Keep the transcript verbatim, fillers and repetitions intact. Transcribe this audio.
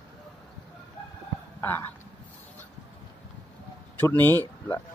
อ่า ชุดนี้